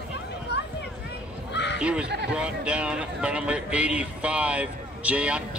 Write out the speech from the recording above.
He was brought down by number 85, Jayant.